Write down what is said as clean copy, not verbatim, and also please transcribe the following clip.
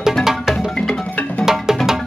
(no speech)